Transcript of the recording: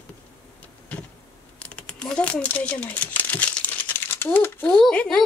まだ本体じゃないでしょ。おお。え、何？